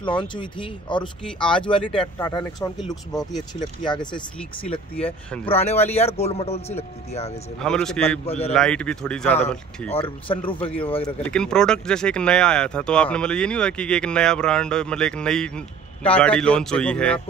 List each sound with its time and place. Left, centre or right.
0.0 s speech: centre
1.2 s speech: centre
2.2 s speech: centre
3.9 s speech: centre
5.5 s speech: left
7.5 s speech: centre
8.3 s speech: left
8.5 s speech: centre
10.2 s speech: left
11.2 s speech: centre